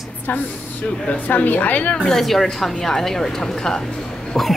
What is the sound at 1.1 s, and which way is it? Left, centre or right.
Speech, left.